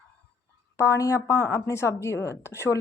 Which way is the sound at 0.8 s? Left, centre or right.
Left.